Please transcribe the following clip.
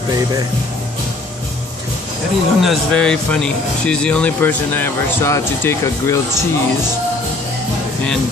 Baby. Mariluna's very funny. She's the only person I ever saw to take a grilled cheese and